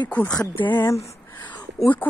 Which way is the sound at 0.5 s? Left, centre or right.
Left.